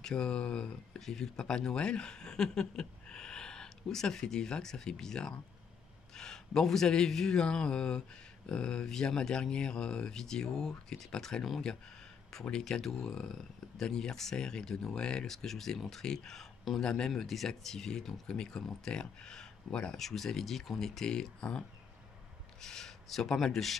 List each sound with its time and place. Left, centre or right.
0.0 s speech: centre